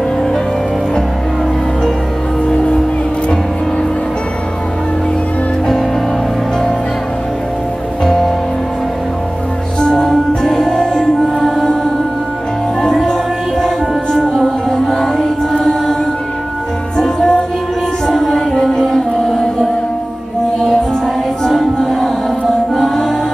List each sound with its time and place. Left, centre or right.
2.4 s music: left
8.0 s music: centre
9.8 s music: centre
16.9 s music: centre
21.5 s music: centre